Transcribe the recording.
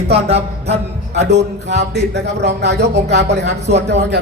ต้อนรับท่านอดุลคามดิษฐ์นะครับ รองนายกองค์การบริหารส่วนจังหวัดขอนแก่น